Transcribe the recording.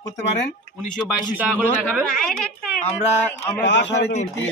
করতে পারেন। 1922 টাকা করে দেখাবে। আমরা যথারীতি।